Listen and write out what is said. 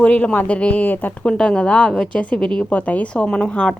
పూరీల మాదిరి తట్టుకుంటాం కదా, అవి వచ్చేసి విరిగిపోతాయి. సో మనం హాట్